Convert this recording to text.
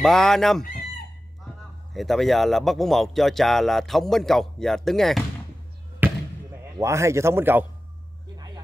3-5. Hiện tại bây giờ là bắt 4-1 cho Trà là Thống Bến Cầu và Tuấn An. Quả hay cho Thống Bến Cầu.